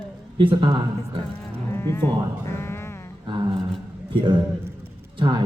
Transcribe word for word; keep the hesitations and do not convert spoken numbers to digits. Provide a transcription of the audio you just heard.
พี่สตางค์พี่ฟอร์ดอ่า พี่เอิร์ธ ใช่